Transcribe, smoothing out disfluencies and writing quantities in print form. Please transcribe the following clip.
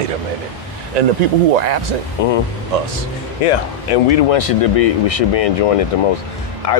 a minute. And the people who are absent, us. Yeah, and we the ones we should be enjoying it the most. I